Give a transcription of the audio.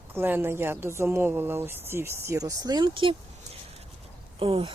Клена я дозамовила ось ці всі рослинки. О,